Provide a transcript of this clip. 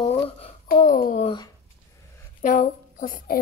Oh. No.